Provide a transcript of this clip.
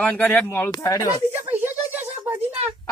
કર હેડ, મોડું થાય હેડ. બીજા પૈસા જોજે શાકભાજીના.